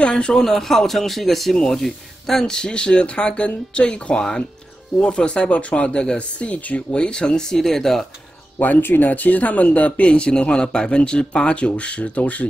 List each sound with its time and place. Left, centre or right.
0.0 s a man's voice: centre
0.5 s a man's voice: centre
8.5 s speech: left